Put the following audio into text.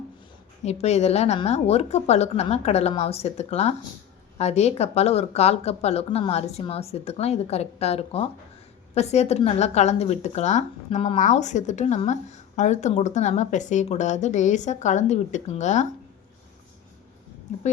இப்போ இதில் நம்ம ஒரு கப் அளவுக்கு நம்ம கடலை மாவு சேர்த்துக்கலாம். அதே கப்பால் ஒரு கால் கப் அளவுக்கு நம்ம அரிசி மாவு சேர்த்துக்கலாம். இது கரெக்டாக இருக்கும். இப்போ சேர்த்துட்டு நல்லா கலந்து விட்டுக்கலாம். நம்ம மாவு சேர்த்துட்டு நம்ம அழுத்தம் கொடுத்து நம்ம பிசையக்கூடாது, லேசாக கலந்து விட்டுக்குங்க. இப்போ.